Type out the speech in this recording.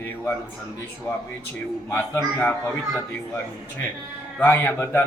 રહેવાનો સંદેશો આપે છે. એવું માતમ્ય આ પવિત્ર તહેવારનું છે. તો અહીંયા બધા.